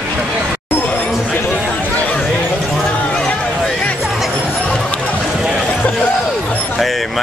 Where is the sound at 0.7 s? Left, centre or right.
Left.